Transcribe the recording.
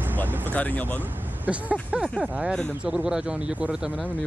ባለ ፈቃደኛ ባልሆን። አይ አይደለም፣ ፀጉር ቆራጫውን እየቆረጠ ምናምን።